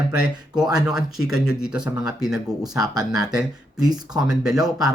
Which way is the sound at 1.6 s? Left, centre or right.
Centre.